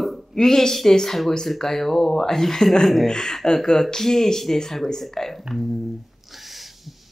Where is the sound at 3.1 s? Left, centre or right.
Left.